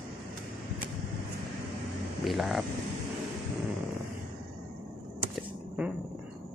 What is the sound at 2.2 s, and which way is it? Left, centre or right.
Speech, centre.